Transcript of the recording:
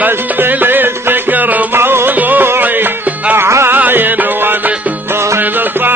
بس السكر موضوعي اعاين وانظر.